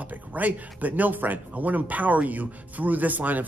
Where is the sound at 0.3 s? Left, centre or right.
Right.